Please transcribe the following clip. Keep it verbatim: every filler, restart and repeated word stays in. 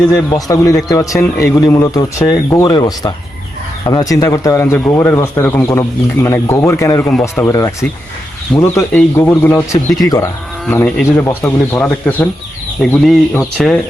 যে বস্তাগুলি দেখতে পাচ্ছেন, এগুলি মূলত হচ্ছে গোবরের বস্তা। আপনারা চিন্তা করতে পারেন যে গোবরের বস্তা এরকম কোনো মানে গোবর কেন এরকম বস্তা ভরে রাখছি। মূলত এই গোবরগুলো হচ্ছে বিক্রি করা, মানে এই যে যে বস্তাগুলি ভরা দেখতেছেন এগুলি হচ্ছে।